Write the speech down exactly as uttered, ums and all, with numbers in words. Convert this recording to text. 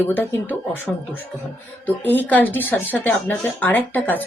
দেবতা কিন্তু অসন্তুষ্ট হন। তো এই কাজটির সাথে সাথে আপনাকে আর একটা কাজ।